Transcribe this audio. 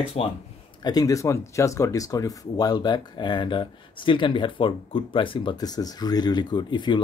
Next one. I think this one just got discontinued a while back and still can be had for good pricing, but this is really, really good. If you